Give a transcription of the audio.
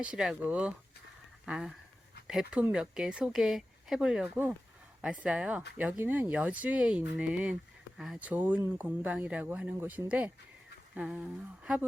하시라고 대품 몇 개 소개해 보려고 왔어요. 여기는 여주에 있는 좋은 공방이라고 하는 곳인데 화분.